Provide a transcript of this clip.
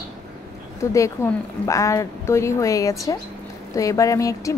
তো দেখুন আর তৈরি হয়ে গেছে। তো এবার আমি একটি